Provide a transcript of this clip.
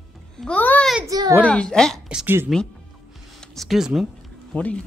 Good. What are you? Excuse me. Excuse me. What are you?